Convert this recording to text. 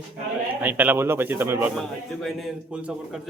અહીં પહેલા બોલો, પછી તમે બ્લોગ બનાવો. અજુભાઈને ફૂલ સપોર્ટ કરજો.